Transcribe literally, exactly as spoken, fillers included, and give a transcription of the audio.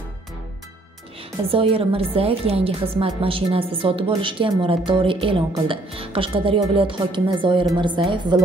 Zoir Mirzayev yangi xizmat mashinasi sotib olishga moratoriy e'lon qildi. Qashqadaryo viloyati hokimi Zoir Mirzayev.